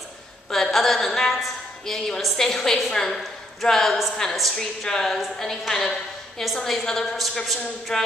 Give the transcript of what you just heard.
But other than that, you want to stay away from drugs, kind of street drugs, any kind of, some of these other prescription drugs.